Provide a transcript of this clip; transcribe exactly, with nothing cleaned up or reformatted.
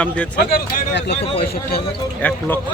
দাম দিয়েছেন? এক লক্ষ পঁয়ষট্টি হাজার। এক লক্ষ।